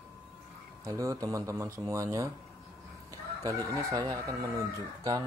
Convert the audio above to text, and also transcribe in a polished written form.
Halo teman-teman semuanya. Kali ini saya akan menunjukkan